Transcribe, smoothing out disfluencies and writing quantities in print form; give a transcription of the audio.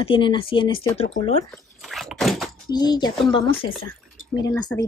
Tienen así en este otro color. Y ya tumbamos esa. Miren las